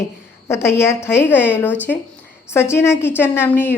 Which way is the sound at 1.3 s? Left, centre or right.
Centre.